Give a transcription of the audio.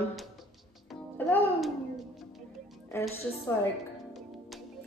Hello. And it's just like,